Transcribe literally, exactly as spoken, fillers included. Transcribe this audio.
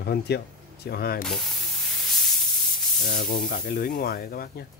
Hơn triệu, triệu hai bộ. À, gồm cả cái lưới ngoài các bác nhé.